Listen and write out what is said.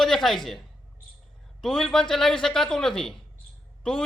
દેખાય છે. Two wheel પણ ચલાવી શકાતું નથી. ટુ.